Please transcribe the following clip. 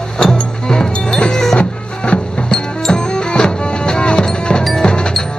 Nice.